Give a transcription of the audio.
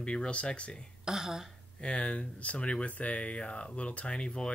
Be real sexy. Uh-huh. And somebody with a little tiny voice.